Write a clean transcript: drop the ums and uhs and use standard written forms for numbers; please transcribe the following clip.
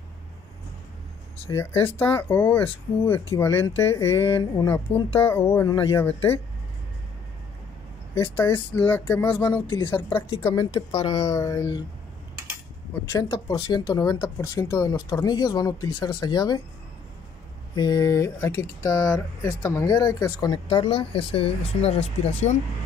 Sería esta o es su equivalente en una punta o en una llave T. Esta es la que más van a utilizar prácticamente para el 80%, 90% de los tornillos van a utilizar esa llave. Hay que quitar esta manguera, hay que desconectarla. Es una respiración.